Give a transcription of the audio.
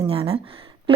ഞാൻ.